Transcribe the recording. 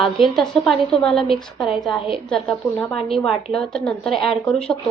लागेल तसं पाणी तुम्हाला मिक्स करायचं आहे. जर का पुन्हा पाणी वाटलं तर नंतर ॲड करू शकतो.